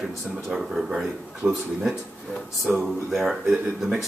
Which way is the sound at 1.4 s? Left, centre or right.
Centre.